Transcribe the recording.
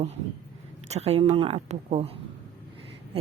Tsaka yung mga apo ko.